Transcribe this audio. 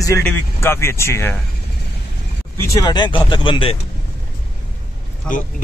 Visibility भी काफी अच्छी है। पीछे बैठे हैं घातक बंदे, दो।